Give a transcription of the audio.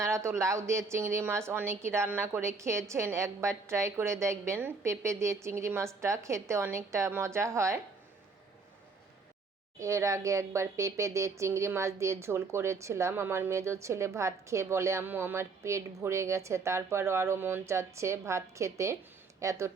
আপনারা তো লাউ দিয়ে চিংড়ি মাছ অনেকই রান্না করে খেয়েছেন, একবার ট্রাই করে দেখবেন। পেঁপে দিয়ে চিংড়ি মাছটা খেতে অনেকটা মজা হয়। এর আগে একবার পেঁপে দিয়ে চিংড়ি মাছ দিয়ে ঝোল করেছিলাম। আমার মেজো ছেলে ভাত খেয়ে বলে, আম্মু আমার পেট ভরে গেছে, তারপরও আরও মন চাচ্ছে ভাত খেতে। এত।